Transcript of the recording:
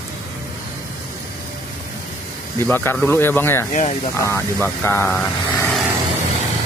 Dibakar dulu ya Bang ya? Ya, dibakar. Ah, dibakar.